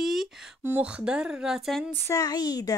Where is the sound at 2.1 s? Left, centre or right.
Left.